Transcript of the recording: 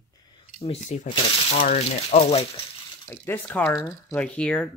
Let me see if I got a car in it. Oh, like this car right here.